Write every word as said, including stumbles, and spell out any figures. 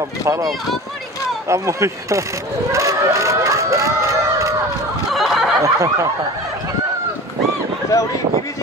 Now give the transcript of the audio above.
바람. 앞머리가. 자, 우리 비비지.